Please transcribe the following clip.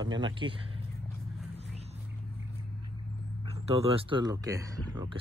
También aquí. Todo esto es lo que